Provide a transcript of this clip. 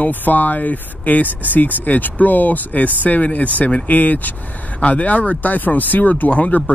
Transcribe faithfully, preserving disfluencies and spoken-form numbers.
five, S six Edge Plus, S seven, S seven Edge. Uh, they advertise from zero to a hundred percent.